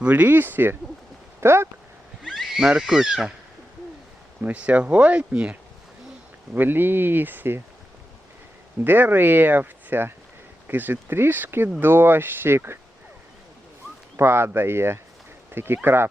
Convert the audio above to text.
В лісі, так, Маркуша? Ми сьогодні в лісі. Деревця. Каже, трішки дощик падає. Такі краплі.